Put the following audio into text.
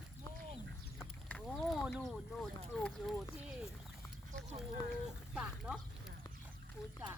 โอ้นู่นนู่นปลูกอยู่ที่ ภูสะเนาะ ภูสะ